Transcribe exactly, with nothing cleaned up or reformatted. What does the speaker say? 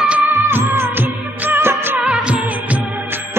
इसका क्या है तोड़।